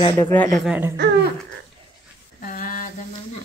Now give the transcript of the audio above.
Rồi, được rồi, được rồi, được rồi. À,